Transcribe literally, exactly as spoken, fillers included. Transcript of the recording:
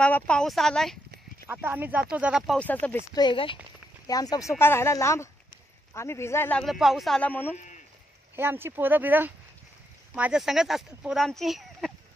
बाबा पाऊस आलाय, आता आम्ही जातो जरा पावसाचं भिजतोय काय. हे आमचा सुका राहायला लांब, आम्ही भिजायला लागलो पाऊस आला म्हणून. हे आमची पोरं बिरं माझ्या संगत असतात पोरं आमची.